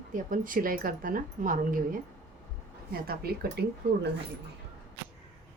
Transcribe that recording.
ती आपण शिलाई करताना मारून घेऊया. हे आता आपली कटिंग पूर्ण झालेली आहे.